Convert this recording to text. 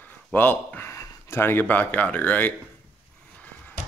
Well, time to get back at it, right?